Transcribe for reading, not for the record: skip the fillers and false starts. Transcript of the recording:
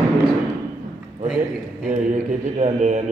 Okay. Thank you. You keep it and.